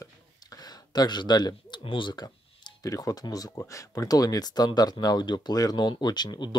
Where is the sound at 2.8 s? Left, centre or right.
Left.